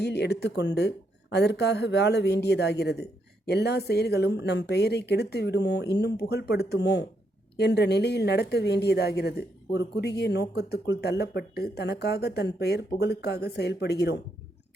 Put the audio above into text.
எடுத்துக்கொண்டு அதற்காக வாழ வேண்டியதாகிறது. எல்லா செயல்களும் நம் பெயரை கெடுத்து விடுமோ, இன்னும் புகழ்படுத்துமோ என்ற நிலையில் நடக்க வேண்டியதாகிறது. ஒரு குறுகிய நோக்கத்துக்குள் தள்ளப்பட்டு தனக்காக, தன் பெயர் புகழுக்காக செயல்படுகிறோம்.